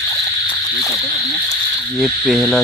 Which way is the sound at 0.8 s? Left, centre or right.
Centre.